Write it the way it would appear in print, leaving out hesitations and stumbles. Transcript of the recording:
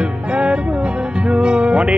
That will endure. One day.